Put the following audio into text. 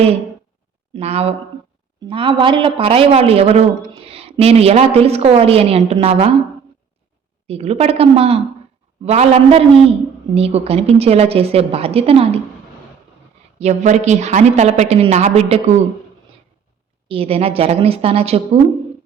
నా వారిలో పరాయి వాళ్ళు ఎవరో నేను ఎలా తెలుసుకోవాలి అని అంటున్నావా? దిగులు పడకమ్మా, వాళ్ళందరినీ నీకు కనిపించేలా చేసే బాధ్యత నాది. ఎవ్వరికీ హాని తలపెట్టని నా బిడ్డకు ఏదైనా జరగనిస్తానా చెప్పు?